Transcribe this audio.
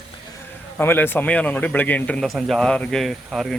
ಆಮೇಲೆ ಸಮಯನ ನೋಡಿ, ಬೆಳಗ್ಗೆ 8ರಿಂದ ಸಂಜೆ 6 ಗಂಟೆ.